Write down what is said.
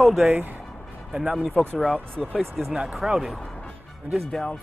Cold day and not many folks are out, so the place is not crowded. And just down